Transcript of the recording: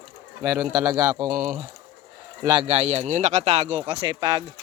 Meron talaga akong lagayan. Yung nakatago kasi pag